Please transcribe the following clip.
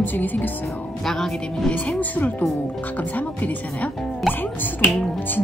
증이 생겼어요. 나가게 되면 이제 생수를 또 가끔 사 먹게 되잖아요. 이 생수도